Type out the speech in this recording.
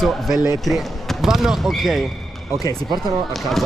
Velletri vanno, ok, si portano a casa.